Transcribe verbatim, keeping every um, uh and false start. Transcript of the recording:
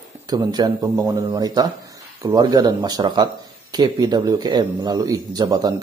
Kementerian Pembangunan Wanita, Keluarga dan Masyarakat K P W K M melalui Jabatan.